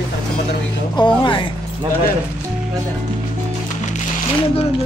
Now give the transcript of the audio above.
Sa mata ng ilaw. Oo nga eh. Brother. Doon, doon, doon.